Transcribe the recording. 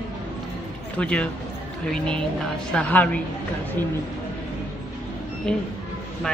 Tu je hari ni, dah sehari kat sini. Okay.